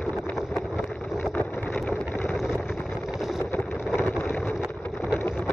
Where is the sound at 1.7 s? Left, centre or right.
Left.